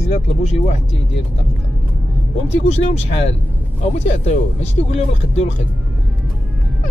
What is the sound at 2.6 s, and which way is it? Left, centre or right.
Speech, left.